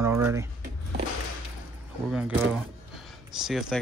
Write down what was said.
Already. We're gonna go see if they